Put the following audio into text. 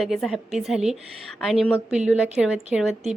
लगेच हॅप्पी झाली आणि मग पिल्लूला खेळवत खेळवत ती.